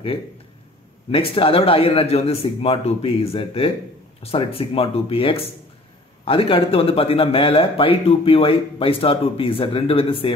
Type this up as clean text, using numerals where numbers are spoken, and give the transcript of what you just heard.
இருக்கு. நெக்ஸ்ட் அதை விட ஹையர் எனர்ஜி வந்து sigma 2p z, sorry, sigma 2px. அதுக்கு அடுத்து வந்து பார்த்தீங்கன்னா மேலே pi 2py, pi star 2pz ரெண்டு வந்து சேம்.